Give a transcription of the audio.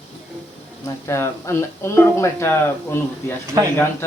একটা মানে অন্যরকম একটা অনুভূতি আসলে এই গানটা।